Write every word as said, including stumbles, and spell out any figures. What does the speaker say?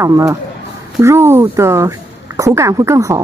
的，肉的口感会更好。